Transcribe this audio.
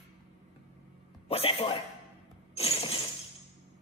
What's that for?